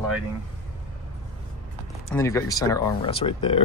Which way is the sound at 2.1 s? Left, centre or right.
Centre.